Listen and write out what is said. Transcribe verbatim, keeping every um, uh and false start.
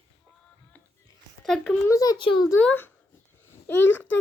Takımımız açıldı. İlk.